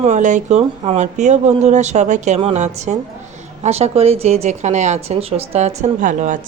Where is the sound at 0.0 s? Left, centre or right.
Right.